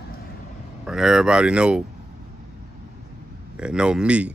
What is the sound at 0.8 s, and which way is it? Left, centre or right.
Speech, centre.